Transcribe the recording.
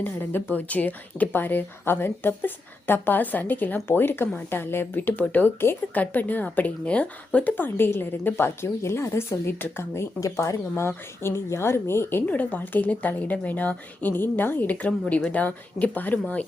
நடந்து போச்சு. இங்கே பாரு, அவன் தப்பா சண்டைக்கெல்லாம் போயிருக்க மாட்டான்ல, விட்டு போட்டு கேக்கை கட் பண்ணு அப்படின்னு முத்துப்பாண்டியிலிருந்து பாக்கியம் எல்லாரும் சொல்லிட்டு இருக்காங்க. இங்கே பாருங்கம்மா, இனி யாருமே என்னோட வாழ்க்கையில தலையிட வேணாம். இனி நான் எடுக்கிற முடிவு தான். இங்கே பாருமா.